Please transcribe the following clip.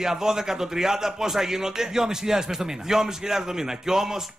Δια 12 το 30 πόσα γίνονται; 2.500 πες το μήνα. 2.500 το μήνα. Και όμως.